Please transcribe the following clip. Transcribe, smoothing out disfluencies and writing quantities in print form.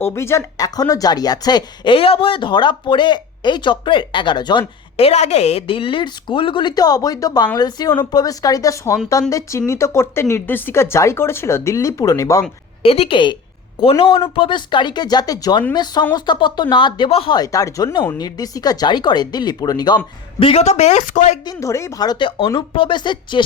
অভিযান এখনও জারি আছে। এই আবহে ধরা পড়ে এই চক্রের 11 জন। এর আগে দিল্লির স্কুলগুলিতে অবৈধ বাংলাদেশি অনুপ্রবেশকারীদের সন্তানদের চিহ্নিত করতে নির্দেশিকা জারি করেছিল দিল্লি পুর নিগম। এদিকে কোনো অনুপ্রবেশকারীকে যাতে জন্মের শংসাপত্র না দেওয়া হয় তার জন্যও নির্দেশিকা জারি করে দিল্লি পুর নিগম। বিগত বেশ কয়েকদিন ধরেই ভারতে অনুপ্রবেশের চেষ্টা।